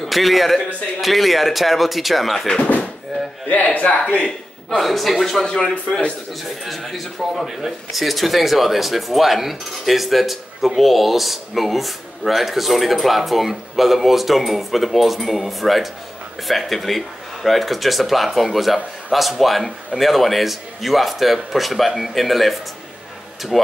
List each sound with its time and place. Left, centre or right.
0.0 s speech: centre
3.4 s speech: left
4.6 s speech: centre
6.6 s speech: centre